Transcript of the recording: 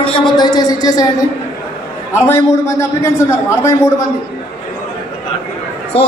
దయచేసి ఇచ్చేసేయండి. 63 మంది అప్లికెంట్స్ ఉన్నారు, 63 మంది. సో.